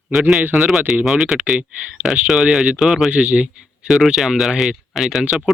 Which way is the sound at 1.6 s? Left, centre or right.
Right.